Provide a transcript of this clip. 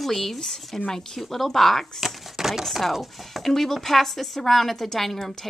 Leaves in my cute little box, like so. And we will pass this around at the dining room table.